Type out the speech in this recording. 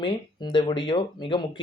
இந்த வீடியோ மிக முக்கிய.